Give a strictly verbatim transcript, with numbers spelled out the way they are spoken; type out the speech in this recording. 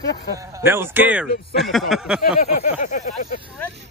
That was scary.